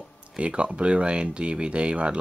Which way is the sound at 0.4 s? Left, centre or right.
Right.